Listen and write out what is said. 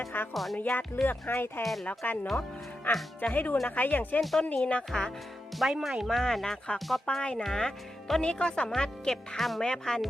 นะคะ ขออนุญาตเลือกให้แทนแล้วกันเนาะอ่ะจะให้ดูนะคะอย่างเช่นต้นนี้นะคะ ใบใหม่มานะคะ ก็ป้ายนะต้นนี้ก็สามารถเก็บทำแม่พันธุ์